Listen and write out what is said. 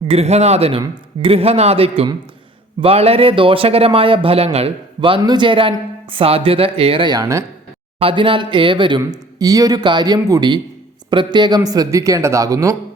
ഗൃഹനാഥനും ഗൃഹനാഥയ്ക്കും വളരെ ദോഷകരമായ ഫലങ്ങൾ വന്നുചേരാൻ സാധ്യത ഏറെയാണ്. അതിനാൽ ഏവരും ഈയൊരു കാര്യം കൂടി പ്രത്യേകം ശ്രദ്ധിക്കേണ്ടതാകുന്നു.